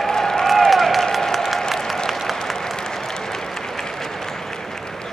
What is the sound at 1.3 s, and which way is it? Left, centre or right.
Applause, centre.